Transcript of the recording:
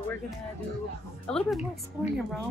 We're gonna do a little bit more exploring in Rome.